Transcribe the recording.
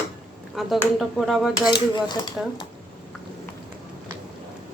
আধা ঘন্টা পর আবার জাল দিব আচারটা।